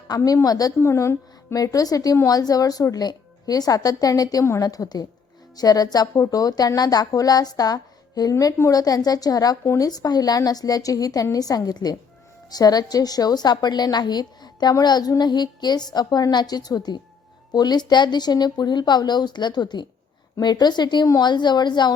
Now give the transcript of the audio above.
आम्ही मदत म्हणून मेट्रो सिटी मॉलजवळ सोडले, हे सातत्याने ते म्हणत होते. शरदचा फोटो त्यांना दाखवला असता हेल्मेटमुळं त्यांचा चेहरा कोणीच पाहिला नसल्याचेही त्यांनी सांगितले. शरदचे शव सापडले नाहीत, त्यामुळे अजूनही केस अपहरणाचीच होती. पोलीस त्या दिशेने पुढील पावलं उचलत होती. मेट्रो सिटी मॉलजवळ जाऊन.